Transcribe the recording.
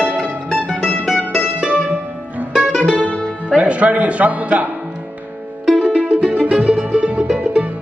Let's try it again. Start from the top.